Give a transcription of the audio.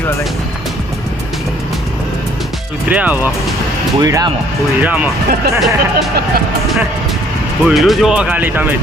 ઉતર્યા હવે. ભોયરામાં. ભોયરામાં. ભોયરું જુઓ ખાલી તમે.